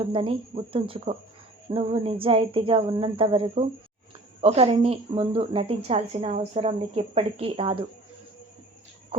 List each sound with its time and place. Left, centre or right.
0.1 s speech: right